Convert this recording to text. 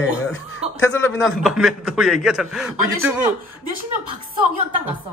테슬라 빛나는 밤에 또 얘기가 잘 우리 유튜브 내 실명 박성현 딱 났어.